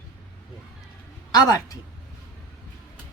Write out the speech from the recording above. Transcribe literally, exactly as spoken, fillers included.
আবার ঠিক।